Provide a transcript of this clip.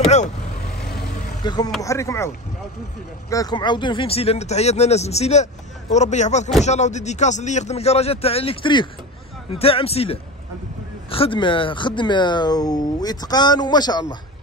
معاود قال لكم المحرك معاود، قال لكم عاودون في مسيله. تحياتنا ناس مسيله وربي يحفظكم ان شاء الله. و dédicace اللي يخدم الكراجات تاع électrique نتاع مسيله، خدمة خدمة واتقان وما شاء الله.